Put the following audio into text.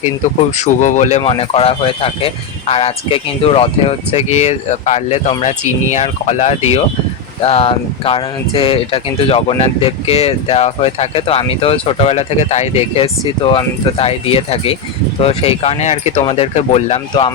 কিন্তু খুব শুভ বলে মনে করা হয়ে থাকে। আর আজকে কিন্তু রথে হচ্ছে গিয়ে পারলে তোমরা চিনি আর কলা দিও, কারণ হচ্ছে এটা কিন্তু জগন্নাথ দেবকে দেওয়া হয়ে থাকে। তো আমি তো ছোটোবেলা থেকে তাই দেখে এসেছি, তো আমি তো তাই দিয়ে থাকি, তো সেই কারণে আর কি তোমাদেরকে বললাম। তো।